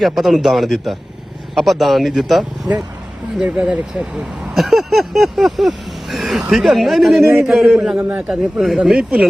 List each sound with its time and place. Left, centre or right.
0.0 s vehicle: centre
3.4 s speech: centre
4.5 s vehicle: centre
7.4 s speech: centre
7.9 s a man's voice: right
8.3 s speech: centre